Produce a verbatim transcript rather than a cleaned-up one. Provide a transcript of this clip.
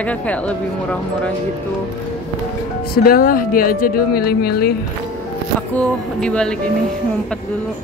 Mereka kayak lebih murah-murah gitu. Sudahlah, dia aja dulu milih-milih. Aku di balik ini ngumpet dulu.